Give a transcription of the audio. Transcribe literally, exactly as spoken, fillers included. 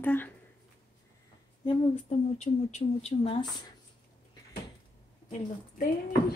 Ya me gusta mucho, mucho, mucho más el hotel.